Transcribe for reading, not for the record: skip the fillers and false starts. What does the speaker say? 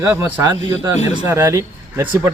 మరి శాంతియుత నిరసన ర్యాలీ నర్సీపట్నం.